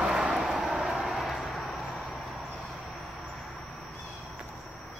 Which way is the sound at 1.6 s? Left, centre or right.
Left.